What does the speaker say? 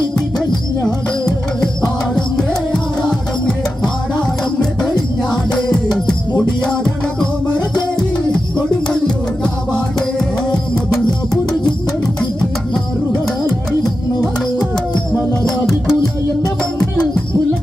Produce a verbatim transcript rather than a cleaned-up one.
കഴിഞ്ഞാടേ. ആടമ്മേ ആടാടമ്മേ ആടാടമ്മേ തെളിഞ്ഞാടേ, മുടിയാടണ കോമരത്തേരിൽ കൊടുങ്ങല്ലൂർ കാവാടേ. മധുരാപുരി ചുട്ടടിച്ചിട്ട് ആറുകടലടി വന്നവളെ, മലരാതി കുല എന്റെ മണ്ണിൽ.